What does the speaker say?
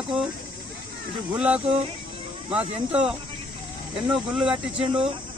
ఇటు గుళ్ళకు మాకు ఎన్నో గుళ్ళు కట్టించిండు.